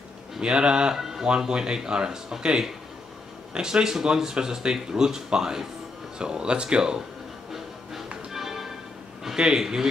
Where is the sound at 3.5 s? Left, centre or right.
Right.